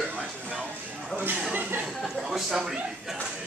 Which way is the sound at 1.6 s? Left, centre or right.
Right.